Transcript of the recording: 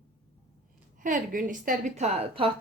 Her gün ister bir tahta.